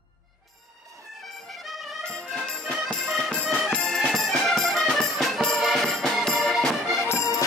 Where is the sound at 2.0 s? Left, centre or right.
Centre.